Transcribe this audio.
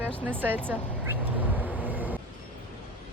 Теж несеться.